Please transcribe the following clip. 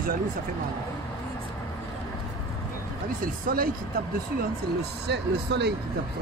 Jaloux, ça fait mal. Ah oui, c'est le soleil qui tape dessus, hein. C'est le soleil qui tape.